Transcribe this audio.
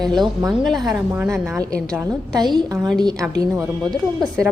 மங்களகரமான நாள் என்றாலும் தை ஆடி அப்படின்னு வரும்போது ரொம்ப சிறப்பாக.